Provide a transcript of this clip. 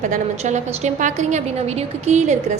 இப்போ தான் நம்ம channel first time பார்க்குறீங்க அப்படின்னா வீடியோக்கு கீழே இருக்கிற